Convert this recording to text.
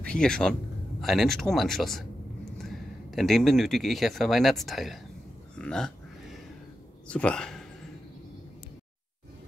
Hier schon einen Stromanschluss, denn den benötige ich ja für mein Netzteil. Na, super.